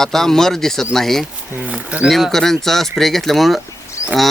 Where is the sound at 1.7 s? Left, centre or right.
Centre.